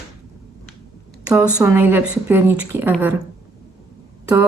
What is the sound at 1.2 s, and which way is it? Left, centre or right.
Speech, centre.